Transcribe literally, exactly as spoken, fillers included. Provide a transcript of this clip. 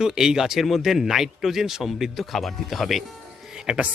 এই গাছের মধ্যে নাইট্রোজেন সমৃদ্ধ খাবার দিতে হবে। একটা।